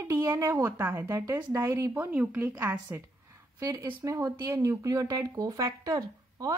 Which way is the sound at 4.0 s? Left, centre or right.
Right.